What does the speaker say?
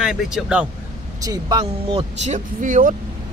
20 triệu đồng, chỉ bằng một chiếc Vios.